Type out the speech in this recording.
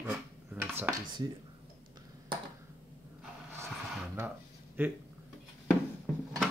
Hop, je vais mettre ça ici. Ça fait là. Et.